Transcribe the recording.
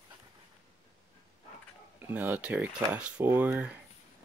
Military Class 4.